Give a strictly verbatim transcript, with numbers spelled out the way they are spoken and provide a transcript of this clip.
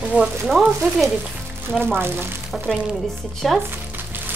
Вот, но выглядит нормально, по крайней мере сейчас.